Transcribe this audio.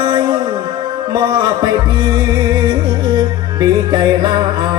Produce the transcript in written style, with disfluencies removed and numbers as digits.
ย มอบไปพี่ ดีใจหลา